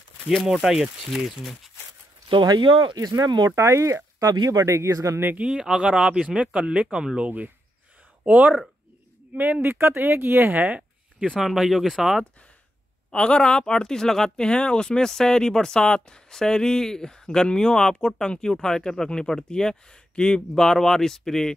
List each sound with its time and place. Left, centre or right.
0.3 s speech: centre
3.5 s speech: right
5.4 s speech: centre
7.2 s speech: right
9.6 s speech: right
10.5 s a sound: right
11.4 s speech: centre
13.1 s speech: centre